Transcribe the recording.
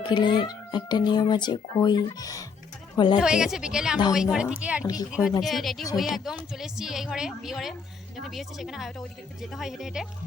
বিকেলের একটা নিয়ম আছে, খই খোলাতে হয়ে গেছে বিকেলে। আমরা ওই ঘরে থেকে আর কি দিদির ঘর থেকে রেডি হয়ে একদম চলে এসেছি এই ঘরে, বিয়ে ঘরে। যখন বিয়ে হচ্ছে সেখানে আর ওইদিকে যেতে হয় হেঁটে হেঁটে।